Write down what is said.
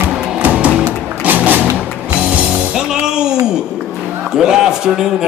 Hello! Good afternoon,